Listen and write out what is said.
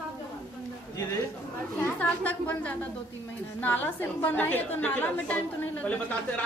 जी। 3 साल तक बन जाता, 2-3 महीना। नाला से बनाइए तो नाला में टाइम तो नहीं लगता। पहले बताते।